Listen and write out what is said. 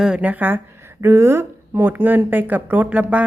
นะคะ หรือหมดเงินไปกับรถและบ้าน